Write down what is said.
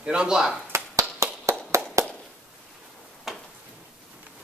Hit on black.